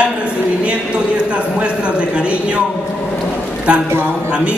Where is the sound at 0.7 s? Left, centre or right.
Right.